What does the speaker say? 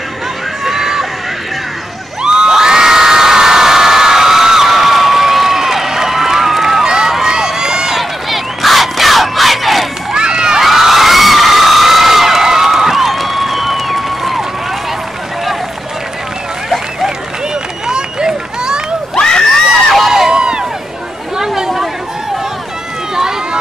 Let's go Blazers!